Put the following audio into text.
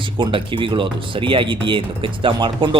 ಕೊಂಡ ಕಿವಿಗಳು ಅದು ಸರಿಯಾಗಿದೆಯೇ ಎಂದು ಖಚಿತ ಮಾಡಿಕೊಂಡು.